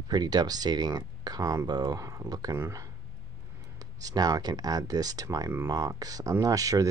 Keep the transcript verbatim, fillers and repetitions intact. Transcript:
Pretty devastating combo looking. So now I can add this to my Mox. I'm not sure.